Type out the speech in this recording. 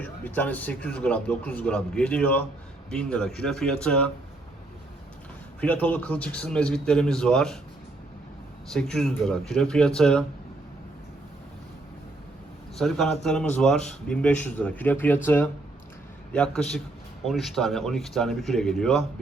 Bir tanesi 800 gram, 900 gram geliyor. 1000 lira kilo fiyatı. Filatolu kılçıksız mezgitlerimiz var. 800 lira kilo fiyatı. Sarı kanatlarımız var. 1500 lira kilo fiyatı. Yaklaşık 13 tane, 12 tane bir kilo geliyor.